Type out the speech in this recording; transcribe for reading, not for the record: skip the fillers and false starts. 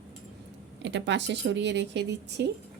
এটা পাশে সরিয়ে রেখে দিচ্ছি।